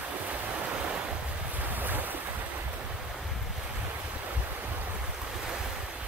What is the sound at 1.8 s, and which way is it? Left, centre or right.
Boat, right.